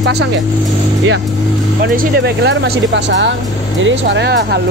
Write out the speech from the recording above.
Pasang ya? Iya. Kondisi DB Killer masih dipasang, jadi suaranya halus.